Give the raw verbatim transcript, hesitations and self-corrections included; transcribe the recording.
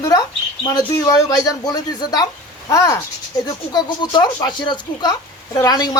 বন্ধুরা, মানে দুইভাবে ভাইজান বলে দিয়েছে দাম। হ্যাঁ, এই যে কুকা কবুতর, বাসিরাজ কুকা, এটা রানিং।